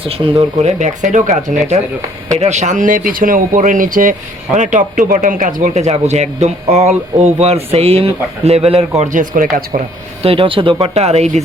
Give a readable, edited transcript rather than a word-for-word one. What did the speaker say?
সুন্দর করে ব্যাক সাইডেও কাজ না, এটার সামনে পিছনে উপরে নিচে, মানে top to bottom কাজ বলতে যা বোঝে, একদম all over same লেভেলের গর্জিয়াস করে কাজ করা। তো এটা হচ্ছে দোপাট্টা। আর এই।